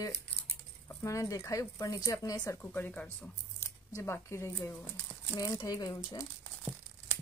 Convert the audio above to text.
આપણને દેખાય ઉપર નીચે, આપણે એ સરખું કરી કાઢશું જે બાકી રહી ગયું હોય. મેઇન થઈ ગયું છે.